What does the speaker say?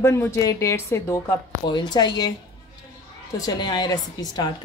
मुझे 1.5 से 2 cup oil चाहिए। तो चलें आए रेसिपी स्टार्ट।